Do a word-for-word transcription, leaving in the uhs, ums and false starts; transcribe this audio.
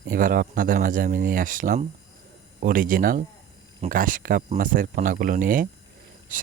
এবারও আপনাদের মাঝে আমি নিয়ে আসলাম অরিজিনাল ঘাস কাপ মাছের পোনাগুলো নিয়ে।